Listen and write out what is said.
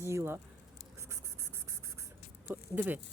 Їла. Кс-кс-кс-кс-кс. Диви.